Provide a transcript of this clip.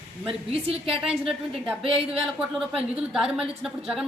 మరి బీసీలకు కేటాయించినటువంటి 75,000 కోట్ల రూపాయల నిధులు దారి మళ్లించినప్పుడు జగన్.